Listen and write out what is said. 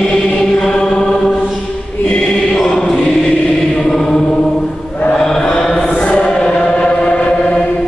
E contigo avançarei.